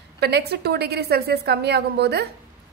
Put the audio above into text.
இப்போ next 2 degree Celsius கம்மியாகும் போது.